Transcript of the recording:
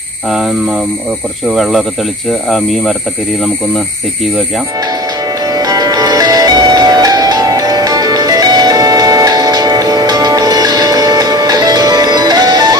കുറച്ച് വെള്ളമൊക്കെ തെളിച്ച് ആ മീൻ വരത്തക്ക രീതിയിൽ നമുക്കൊന്ന് സെറ്റ് ചെയ്ത് വയ്ക്കാം.